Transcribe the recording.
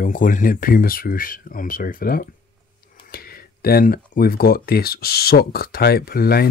I'm calling it Puma swoosh. I'm sorry for that. Then we've got this sock type.